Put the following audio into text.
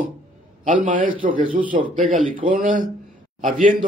al maestro Jesús Ortega Licona, habiendo